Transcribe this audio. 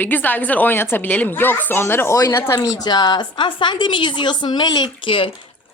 Güzel güzel oynatabilelim. Yoksa onları oynatamayacağız. Aa, sen de mi yüzüyorsun Melek Gül?